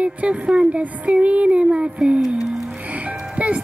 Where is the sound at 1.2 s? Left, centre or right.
Right.